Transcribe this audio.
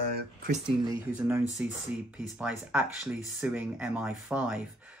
Christine Lee, who's a known CCP spy, is actually suing MI5.